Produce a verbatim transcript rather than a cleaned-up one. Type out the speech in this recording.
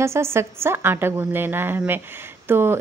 सा सख्त सा आटा गूंद लेना है हमें। तो।